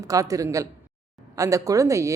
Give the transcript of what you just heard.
காத்திருங்கள். அந்த குழந்தையே.